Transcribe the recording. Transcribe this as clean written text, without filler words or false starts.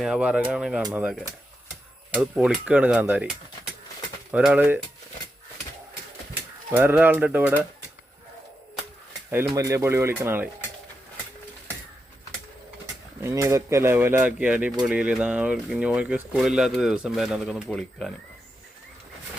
ആ വറകാണ് കാണുന്നതൊക്കെ. അത് പൊളിക്കാണ് കാന്താരി. ഒരാൾ വേറൊരാളുണ്ട് കേട്ടോ ഇവിടെ, അതിലും വലിയ പൊളി പൊളിക്കണ ആളെ. ഇനി ഇതൊക്കെ ലെവലാക്കി അടിപൊളിയിൽ ഇനി ഓർക്ക് സ്കൂളില്ലാത്ത ദിവസം വരണം അതൊക്കെ ഒന്ന് പൊളിക്കാൻ.